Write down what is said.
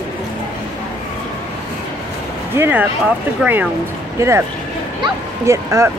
Get up off the ground. Get up. No. Get up.